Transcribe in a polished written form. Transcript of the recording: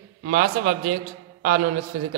Mass of object are known as physical.